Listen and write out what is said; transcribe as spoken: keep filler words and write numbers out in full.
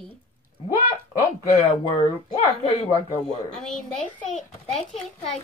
What? Don't say that word. Why I tell you about that word? I mean, they say they taste like.